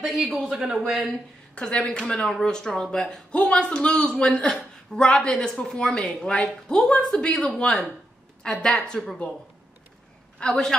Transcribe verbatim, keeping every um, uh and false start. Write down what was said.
The Eagles are gonna win because they've been coming on real strong, but who wants to lose when Robin is performing? Like, who wants to be the one at that Super Bowl? I wish I